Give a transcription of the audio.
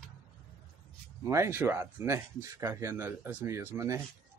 Não é enjoado, né? De ficar vendo as mesmas, né?